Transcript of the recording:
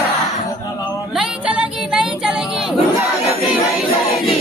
नहीं चलेगी, नहीं चलेगी.